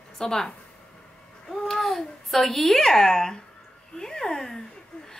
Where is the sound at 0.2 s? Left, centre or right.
Centre.